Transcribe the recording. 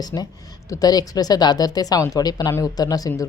तुतारी एक्सप्रेस आहे दादर ते सावंतवाडी, पण आम्ही उतरणार सिंधुदुर्ग.